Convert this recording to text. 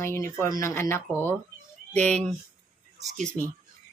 Uniform ng anak ko. Then, excuse me.